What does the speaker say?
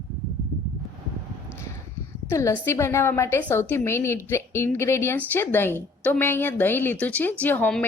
તો લસ્સી બનાવવા માટે સૌથી મેઇન ઇન્ગ્રેડિયન્ટ્સ છે દહીં. તો મેં અહીંયા દહીં લીધું છે, જે હોમમેડ.